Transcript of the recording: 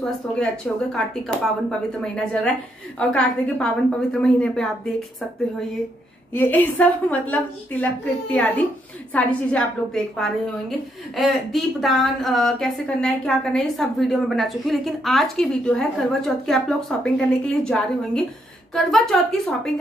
स्वस्थ हो गए, अच्छे हो गए। कार्तिक का पावन पवित्र महीना चल रहा है और कार्तिक के पावन पवित्र महीने पे आप देख सकते हो ये सब मतलब तिलक इत्यादि सारी चीजें आप लोग देख पा रहे होंगे। दीपदान कैसे करना है, क्या करना है, ये सब वीडियो में बना चुकी हूँ। लेकिन आज की वीडियो है करवा चौथ की। आप लोग शॉपिंग करने के लिए जा रहे होंगे। करवा चौथ की शॉपिंग।